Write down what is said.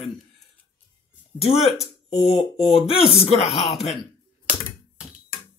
Do it, or this is gonna happen.